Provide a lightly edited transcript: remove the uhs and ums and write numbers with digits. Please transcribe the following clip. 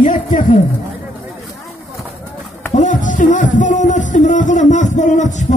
Yakka qil. Uloq tushdi, Maqsud polvondan tushdi, Miroquldan Maqsud polvon tushib.